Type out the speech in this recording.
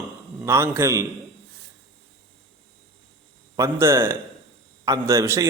நாங்கள் வந்த அந்த விஷய.